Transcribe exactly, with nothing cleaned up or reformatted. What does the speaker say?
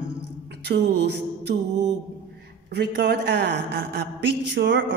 To, to record a, a, a picture.